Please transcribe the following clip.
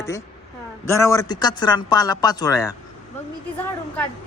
ते घरावरती कचरा आणि पाला पाचोळ्या. मग मी ती झाडून काढते.